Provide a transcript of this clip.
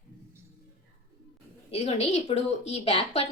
ఇదిగోండి, ఇప్పుడు ఈ బ్యాక్ పార్ట్.